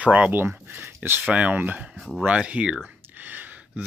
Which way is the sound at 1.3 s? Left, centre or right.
Right.